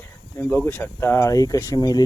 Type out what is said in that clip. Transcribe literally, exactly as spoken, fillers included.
तुम्ही बघू शकता, आळी कशी मेली.